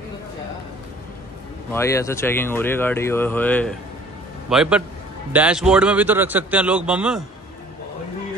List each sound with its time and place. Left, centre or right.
1.7 s speech: centre